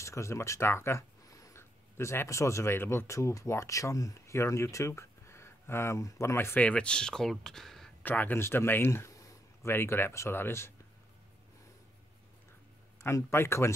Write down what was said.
Because they're much darker. There's episodes available to watch on here on YouTube. One of my favourites is called Dragon's Domain. Very good episode, that is. And by coincidence,